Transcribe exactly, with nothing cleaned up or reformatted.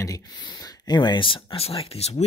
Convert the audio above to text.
Anyways, I was like, these